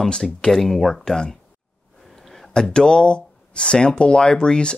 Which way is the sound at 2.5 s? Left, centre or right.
Centre.